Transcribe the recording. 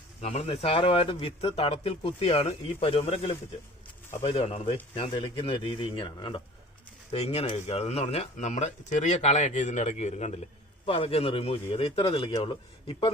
നമ്മൾ നിസ്സാരമായിട്ട് വിത്ത് തടത്തിൽ കുത്തിയാണ് ഈ പരുവം വരെ കിളിപ്പിച്ചത്. അപ്പോൾ ഇത് കണ്ടോ, ഞാൻ തെളിക്കുന്ന രീതി ഇങ്ങനെയാണ് കണ്ടോ. ഇത് ഇങ്ങനെ കഴിക്കുക എന്ന് പറഞ്ഞാൽ നമ്മുടെ ചെറിയ കളയൊക്കെ ഇതിന്റെ ഇടയ്ക്ക് വരും, കണ്ടില്ലേ. അപ്പോൾ അതൊക്കെ ഒന്ന് റിമൂവ് ചെയ്യുക. ഇത് ഇത്ര തെളിക്കാവുള്ളൂ. ഇപ്പം.